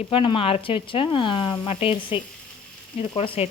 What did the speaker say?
இப்போ நம்ம அரைச்சி வச்ச மட்டை அரிசி இது கூட.